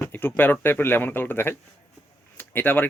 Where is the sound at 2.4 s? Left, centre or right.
Left.